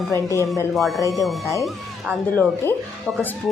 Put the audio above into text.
20 ml water అయితే ఉంటాయి. అందులోకి ఒక స్పూన్.